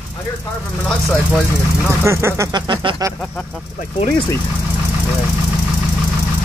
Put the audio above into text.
I hear carbon monoxide poisoning is not that pleasant. Like falling asleep. Yeah.